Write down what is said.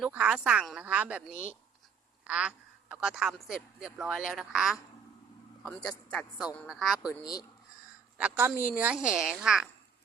ลูกค้าสั่งนะคะแบบนี้ นะแล้วก็ทำเสร็จเรียบร้อยแล้วนะคะ พร้อมจะจัดส่งนะคะผืนนี้ แล้วก็มีเนื้อแหค่ะ